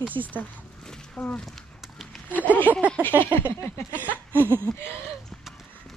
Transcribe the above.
Sister.